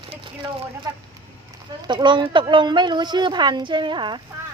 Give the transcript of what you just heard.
10 กิโลนะแบบ ตกลงไม่รู้ชื่อพันธุ์ใช่ไหมคะ